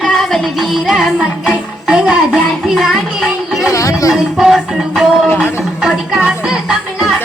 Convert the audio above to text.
வீர மங்கை எங்க ஜான்சி ராணியை போற்றுவோம். கொடி காத்து தமிழ்நாடு.